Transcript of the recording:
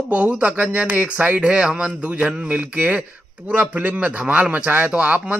बहुत अकन जन एक साइड है, हमन दू झन मिलके पूरा फिल्म में धमाल मचाए। तो आप मन।